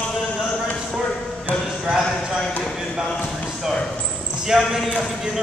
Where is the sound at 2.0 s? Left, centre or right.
Centre.